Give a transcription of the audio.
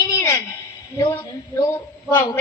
นี่นั่นหนูเว้า